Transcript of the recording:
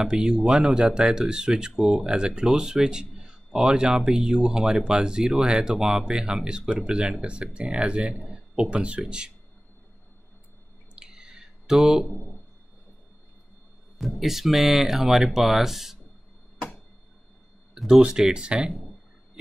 पे U1 हो जाता है तो इस स्विच को as a close switch, और जहाँ पे U हमारे पास 0 है तो वहाँ पे हम इसको रिप्रेजेंट कर सकते हैं as a open switch. तो इसमें हमारे पास दो स्टेट्स हैं।